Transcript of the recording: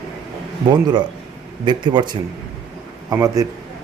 বন্ধুরা, দেখতে পাচ্ছেন আমাদের।